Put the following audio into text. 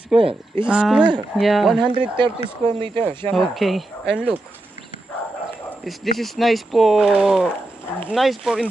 Square. This is square. Yeah. 130 square meters. Shama. Okay. And look. This is nice for.